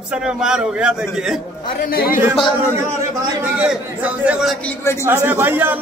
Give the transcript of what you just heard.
में मार हो गया देखिए। अरे नहीं अरे भाई देखिए सबसे बड़ा क्लिक बेटिंग। अरे भैया।